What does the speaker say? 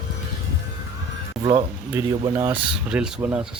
Vlog video બનાવસ, reels બનાવસ.